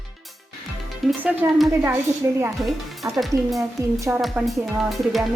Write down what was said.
Mixer जारमध्ये डाळ घेतलेली आहे. आता 3-4 आपण हिरव्या.